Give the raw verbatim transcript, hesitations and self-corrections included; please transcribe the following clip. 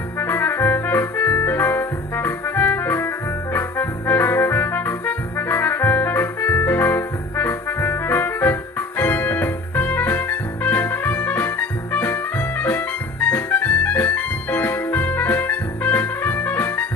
(no speech)